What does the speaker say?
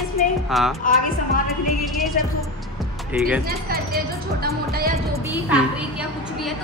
इसमें हाँ। आगे सामान रखने के लिए सब। ठीक है। बिजनेस करते हैं जो छोटा मोटा या जो भी फैब्रिक या कुछ भी है।